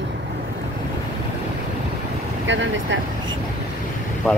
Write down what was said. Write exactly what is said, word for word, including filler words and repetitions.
Acá donde está. Para.